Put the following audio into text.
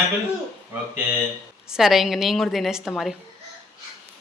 Okay. సరే, ఇంక నేను కూడా తినేస్తా మరి.